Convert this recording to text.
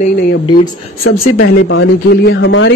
नई नई अपडेट्स सबसे पहले पाने के लिए हमारे।